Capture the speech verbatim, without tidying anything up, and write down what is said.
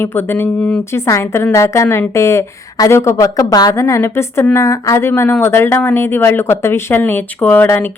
పొద్దునుంచి సాయంత్రం దాకా అంటే అది ఒక పక్క బాధని అనిపిస్తున్నా, అది మనం వదలడం అనేది వాళ్ళు కొత్త విషయాలు నేర్చుకోవడానికి.